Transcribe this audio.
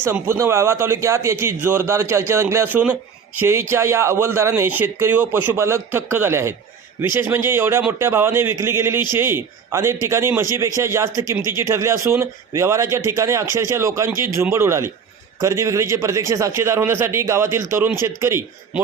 संपूर्ण वाळवा तालुक्यात याची जोरदार चर्चा रंगली असून शेळीच्या या अव्वल दराने शेतकरी व पशुपालक थक्क झाले आहेत. विशेष म्हणजे एवढ्या मोठ्या भावाने विकली गेलेली शेळी अनेक ठिकाणी म्हशीपेक्षा जास्त किमतीची ठरली असून व्यवहाराच्या ठिकाणी अक्षरशः लोकांची झुंबड उडाली. खरेदी विक्रीचे प्रत्यक्ष साक्षीदार होण्यासाठी गावातील तरुण शेतकरी.